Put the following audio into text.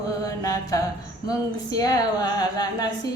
नाथा मग सेवाला नासी.